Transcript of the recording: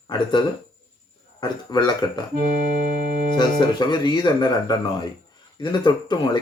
അടുത്ത വെള്ളക്കെട്ട, ചതുസ്ര ഋഷഭം. രീ തന്നെ രണ്ടെണ്ണമായി. ഇതിന്റെ തൊട്ട് മുകളിൽ.